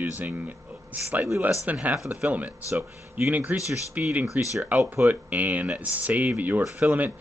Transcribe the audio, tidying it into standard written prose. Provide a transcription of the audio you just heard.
Using slightly less than half of the filament. So you can increase your speed, increase your output, and save your filament.